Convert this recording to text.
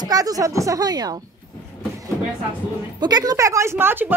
Por causa dos arranhão. Tu conhece a sua, né? Por que que não pegou um esmalte?